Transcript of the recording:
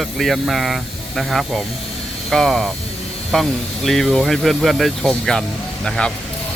กเรียนมานะครับผม ก็ ต้องรีวิวให้เพื่อนๆได้ชมกันนะครับ